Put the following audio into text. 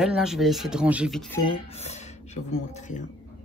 Là, je vais essayer de ranger vite fait. Je vais vous montrer. Hein.